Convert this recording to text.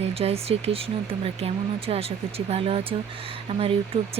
জয় শ্রীকৃষ্ণ। তোমরা কেমন আছো? আশা করছি ভালো আছো। আমার ইউটিউব।